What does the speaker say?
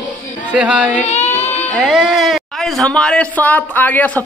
से हाय। गाइस हमारे साथ आ गया।